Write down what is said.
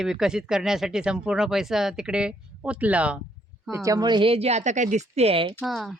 विकसित करण्यासाठी संपूर्ण पैसा तिकडे ओतला. त्याच्यामुळे हे जे आता काय दिसते आहे.